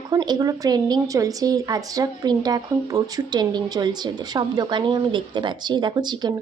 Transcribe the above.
এখন এগুলো ট্রেন্ডিং চলছে, আজরাক প্রিন্টটা এখন প্রচুর ট্রেন্ডিং চলছে, সব দোকানেই আমি দেখতে পাচ্ছি। দেখো চিকেন।